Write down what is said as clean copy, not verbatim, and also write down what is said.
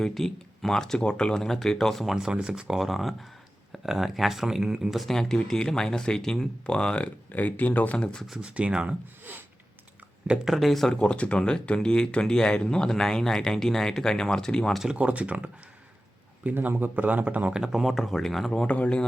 Activity March ക്വാർട്ടറിൽ വന്നിങ്ങനെ 3176 ക്രോറാണ്. Cash from investing ആക്ടിവിറ്റിയിൽ -18,616 ആണ്. ഡെപ്റ്റർ ഡേയ്സ് അവർ കുറച്ചിട്ടുണ്ട്. 20 ആയിരുന്നു, അത് 9 ആയി 19 ആയിട്ട് കഴിഞ്ഞ മാർച്ചിൽ, ഈ മാർച്ചിൽ കുറച്ചിട്ടുണ്ട്. പിന്നെ നമുക്ക് പ്രധാനപ്പെട്ട നോക്കേണ്ട പ്രൊമോട്ടർ ഹോൾഡിംഗ് ആണ്. Promoter holding.